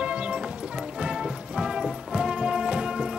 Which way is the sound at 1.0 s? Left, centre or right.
Centre.